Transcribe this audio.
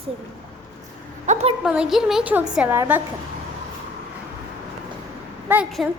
Seviyor. Apartmana girmeyi çok sever. Bakın. Bakın.